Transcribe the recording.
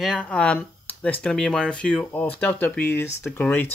Yeah, this is going to be my review of WWE's The Great.